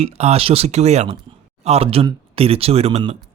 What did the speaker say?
ആശ്വസിക്കുകയാണ്, അർജുൻ തിരിച്ചു വരുമെന്ന്.